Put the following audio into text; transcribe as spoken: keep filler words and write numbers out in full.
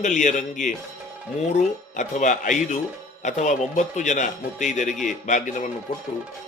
ಸುಮಂಗಲಿಯರಂಗೆ ಮೂರು ಅಥವಾ ಐದು ಅಥವಾ ಒಂಬತ್ತು ಜನ ಮುತ್ತೈದೆಯರಿಗೆ ಬಾಗಿನವನ್ನು ಕೊಟ್ಟು.